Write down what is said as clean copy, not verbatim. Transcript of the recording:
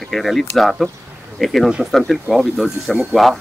Che hai realizzato e che nonostante il Covid oggi siamo qua.